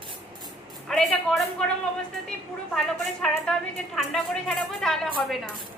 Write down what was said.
আর এটা গরম গরম অবস্থাতেই পুরো ভালো করে ছাড়াতে হবে, যে ঠান্ডা করে ছাড়াবো তাহলে হবে না।